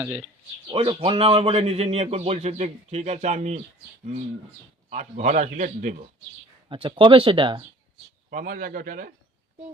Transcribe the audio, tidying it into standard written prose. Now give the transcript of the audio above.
আপনাদের? ওই তো ফোন নাম্বার বলে নিজে নিয়ে বলছে যে ঠিক আছে, আমি ঘর আসলে দেবো। আচ্ছা, কবে সেটা? কমার জায়গা ওটা রে?